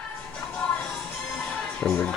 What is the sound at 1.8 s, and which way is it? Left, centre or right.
Speech, centre.